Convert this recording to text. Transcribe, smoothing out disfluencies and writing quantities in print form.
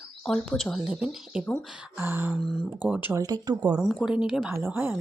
অল্প জল দেবেন এবং জলটা একটু গরম করে নিলে ভালো হয়।